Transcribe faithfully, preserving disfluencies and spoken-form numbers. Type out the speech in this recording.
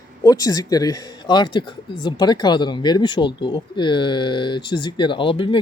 O çizikleri artık zımpara kağıdının vermiş olduğu o, e, çizikleri alabilmek.